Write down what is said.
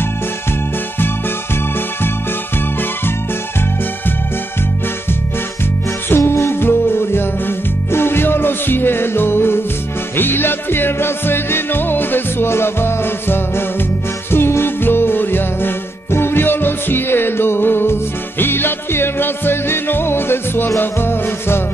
Su gloria cubrió los cielos y la tierra se llenó de su alabanza. Su gloria cubrió los cielos y la tierra se llenó de su alabanza.